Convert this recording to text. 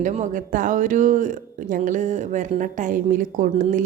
എന്റെ മുഖത്ത് ആ ഒരു ഞങ്ങൾ വരുന്ന ടൈമിൽ കൊണ്ടുവന്നില്ല.